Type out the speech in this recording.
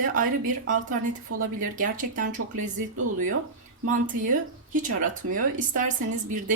Ayrı bir alternatif olabilir. Gerçekten çok lezzetli oluyor. Mantıyı hiç aratmıyor. İsterseniz bir de